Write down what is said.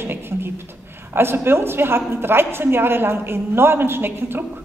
Schnecken gibt. Also bei uns, wir hatten 13 Jahre lang enormen Schneckendruck.